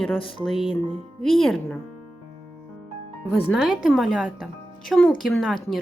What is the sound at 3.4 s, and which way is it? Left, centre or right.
Speech, centre.